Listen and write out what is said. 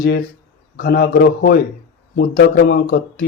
म्हणजेच घनाग्र होय. मुद्दा क्रमांक 3.